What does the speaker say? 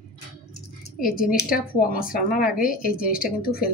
এই জিনিসটা পোয়া মাছ রান্নার আগে এই জিনিসটা কিন্তু ফেলে।